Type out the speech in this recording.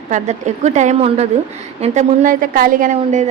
పెద్ద ఎక్కువ టైం ఉండదు. ఇంతకుముందు అయితే ఖాళీగానే ఉండేది.